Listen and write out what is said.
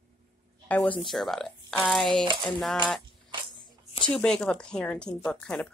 I wasn't sure about it. I am not too big of a parenting book kind of